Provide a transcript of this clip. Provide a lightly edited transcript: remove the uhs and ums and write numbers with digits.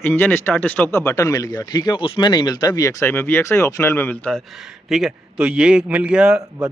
Engine start stop का button मिल गया, ठीक है, उसमें नहीं मिलता है VXI में, VXI optional में मिलता है, ठीक है। तो ये एक मिल गया।